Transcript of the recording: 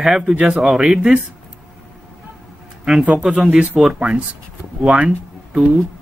Have to just read this and focus on these 4 points. 1, 2,